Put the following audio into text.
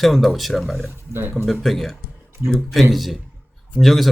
세운다고 치란 말이야. 네. 그럼 몇 팩이야? 6팩이지. 그럼 여기서.